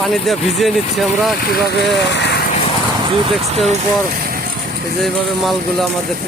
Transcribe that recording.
পানি দিয়ে ভিজিয়ে নিচ্ছি আমরা কিভাবে জিওটেক্সের উপর এই যে এইভাবে মালগুলো আমাদের।